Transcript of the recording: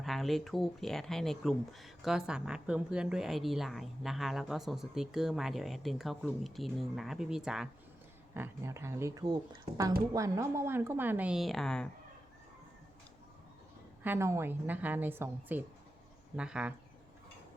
ทางเลขธูปที่แอดให้ในกลุ่ม ก็สามารถเพิ่มเพื่อนด้วย ID Line นะคะ แล้วก็ส่งสติกเกอร์มาเดี๋ยวแอดดึงเข้ากลุ่มอีกทีหนึ่งนะพี่ๆจ๋า อ่ะแนวทางเลขธูปปังทุกวันเนาะเมื่อวานก็มาใน ฮานอยนะคะใน 27 นะคะ